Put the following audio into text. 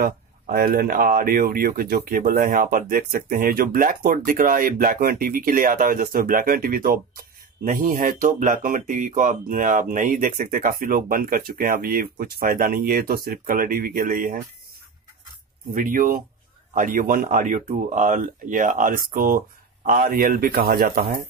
LN audio video के जो cable है यहाँ पर देख सकते हैं। जो ब्लैक पोर्ट दिख रहा है ये black and TV के लिए आता है दोस्तों। Black and TV तो नहीं है तो black and TV को आप नहीं देख सकते, काफी लोग बंद कर चुके हैं, अब ये कुछ फायदा नहीं है, तो सिर्फ कलर टीवी के लिए है। Video audio 1 audio 2 R या आर इसको RL भी कहा जाता है।